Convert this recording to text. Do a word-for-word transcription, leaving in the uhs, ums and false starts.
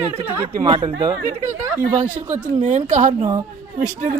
చిట్టి చిట్టి మాటలతో. ఈ ఫంక్షన్కి వచ్చిన మెయిన్ కారణం విష్ణు.